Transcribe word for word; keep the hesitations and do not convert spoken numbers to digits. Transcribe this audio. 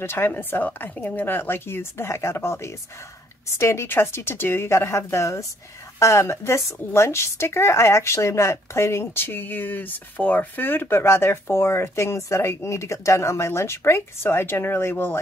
A time, and so I think I'm gonna like use the heck out of all these. Standy Trusty To Do, you gotta have those. Um, this lunch sticker I actually am not planning to use for food, but rather for things that I need to get done on my lunch break. So I generally will like